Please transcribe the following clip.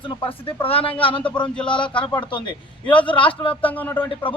పరిస్థితి ప్రధానంగా అనంతపురం జిల్లాలో కనపడుతుంది. ఈరోజు రాష్ట్ర వ్యాప్తంగా ఉన్నటువంటి ప్రభుత్వ